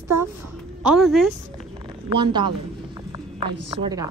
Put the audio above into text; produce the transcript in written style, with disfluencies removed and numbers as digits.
Stuff, all of this, $1. I swear to God.